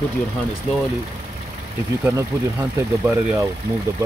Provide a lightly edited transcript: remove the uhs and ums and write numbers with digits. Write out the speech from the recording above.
Put your hand slowly. If you cannot put your hand, take the battery out. Move the